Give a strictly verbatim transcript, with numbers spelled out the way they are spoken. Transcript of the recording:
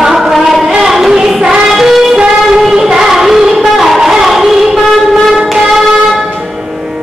ని స ని స ని ద ని ప ద ని మ మ.